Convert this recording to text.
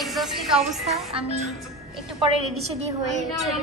Exhausted অবস্থা, আমি একটু পরে রেডি সেডি হয়ে।